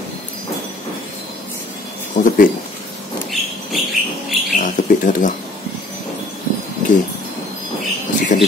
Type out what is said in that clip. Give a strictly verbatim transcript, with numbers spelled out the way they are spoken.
Korang kepit. Ha, kepit tengah-tengah. Okey. Pastikan dia